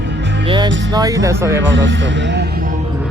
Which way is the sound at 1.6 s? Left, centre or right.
Right.